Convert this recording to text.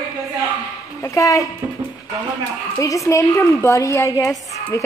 Okay. We just named him Buddy, I guess, because.